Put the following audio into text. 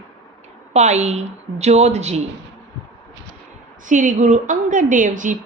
Bhai Jodh Ji. Sri Guru Angad Dev Ji.